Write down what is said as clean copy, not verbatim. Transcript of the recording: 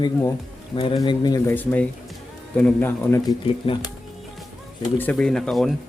Mo, marinig niyo guys, may tunog na o nagki-click na. So ibig sabihin naka-on.